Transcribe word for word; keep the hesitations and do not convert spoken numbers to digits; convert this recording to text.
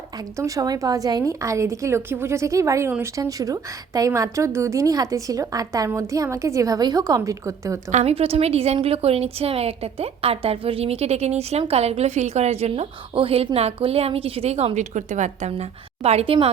একদম সময় পাওয়া যায়নি। আর এদিকে লক্ষ্মী পুজো থেকেই বাড়ির অনুষ্ঠান শুরু, তাই মাত্র দুদিনই হাতে ছিল, আর তার মধ্যেই আমাকে যেভাবেই হোক কমপ্লিট করতে হতো। আমি প্রথমে ডিজাইনগুলো করে নিচ্ছিলাম এক একটাতে, আর তারপর রিমিকে ডেকে নিয়েছিলাম কালারগুলো ফিল করার জন্য। ও হেল্প না করলে আমি কিছুতেই কমপ্লিট করতে পারতাম না। বাড়িতে মা।